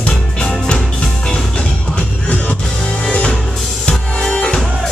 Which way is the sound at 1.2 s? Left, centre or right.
Centre.